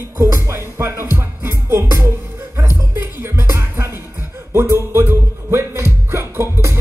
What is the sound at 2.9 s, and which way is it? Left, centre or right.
Music, right.